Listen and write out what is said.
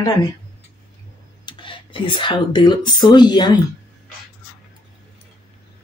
Ndani. This is how they look, so yummy.